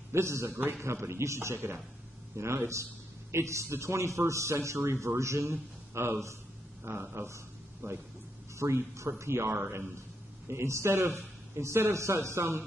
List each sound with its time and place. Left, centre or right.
0.1 s a man's voice: right
2.3 s a man's voice: right
4.3 s a man's voice: right
5.0 s a man's voice: right
10.5 s a man's voice: right
11.5 s a man's voice: right